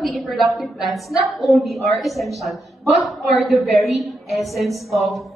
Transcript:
In productive plants not only are essential, but are the very essence of